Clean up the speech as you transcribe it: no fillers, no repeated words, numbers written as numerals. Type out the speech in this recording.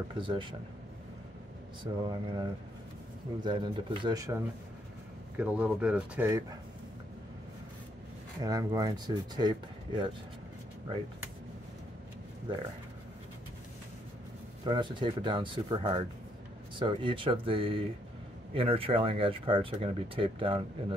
Position. So I'm going to move that into position, get a little bit of tape, and I'm going to tape it right there. Don't have to tape it down super hard. So each of the inner trailing edge parts are going to be taped down in a